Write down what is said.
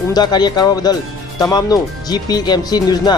ઉમદા કાર્ય કરવા બદલ તમામનું જીપીએમસી ન્યૂઝના.